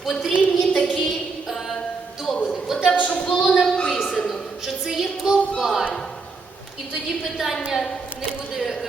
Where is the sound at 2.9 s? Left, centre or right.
Left.